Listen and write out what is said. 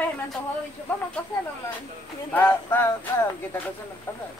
Se me antojó, bicho. Vamos a cocerlo, man. Va, va, va, que te cocerlo.